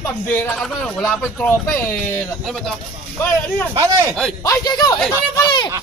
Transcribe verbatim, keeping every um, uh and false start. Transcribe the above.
Pambira ka naman, wala pa yung tropa eh. Ano ba ito? Pare, ano yan? Pare! Ay, Diego! Ito na pare!